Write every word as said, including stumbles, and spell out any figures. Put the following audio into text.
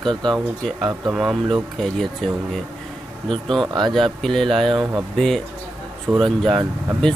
करता हूं कि आप तमाम लोग खैरियत से होंगे। दोस्तों, आज आपके लिए लाया हूं हब्बे सोरंजान। हब्बे।